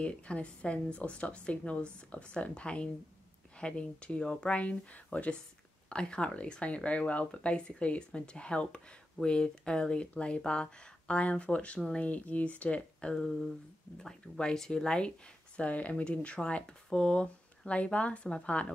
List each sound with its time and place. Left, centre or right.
0.0 s speech: centre
13.1 s a sound: centre
14.3 s speech: centre